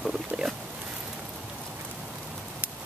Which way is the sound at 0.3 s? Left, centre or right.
Centre.